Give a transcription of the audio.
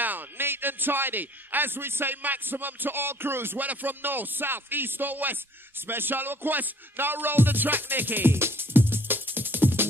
Neat and tidy. As we say, maximum to all crews, whether from north, south, east or west. Special request. Now roll the track, Nicky.